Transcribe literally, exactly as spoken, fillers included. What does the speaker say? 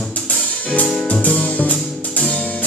(no speech)